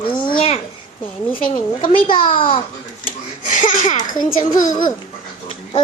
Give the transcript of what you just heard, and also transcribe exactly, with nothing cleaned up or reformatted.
เนี่ยแหมมีแฟนอย่างนี้ก็ไม่บอก ฮ่าคุณชมพู